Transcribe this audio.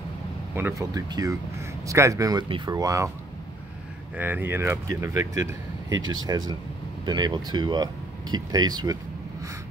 Wonderful Depew. This guy's been with me for a while, and he ended up getting evicted. He just hasn't been able to keep pace with